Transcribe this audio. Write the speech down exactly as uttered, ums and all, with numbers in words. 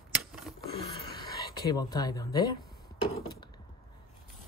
Cable tie down there.